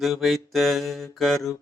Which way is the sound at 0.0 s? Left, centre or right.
Centre.